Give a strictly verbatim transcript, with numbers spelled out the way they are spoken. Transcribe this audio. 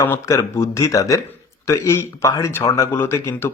চমৎকার বুদ্ধি তাদের। তো এই পাহাড়ি ঝর্ণাগুলোতে কিন্তু।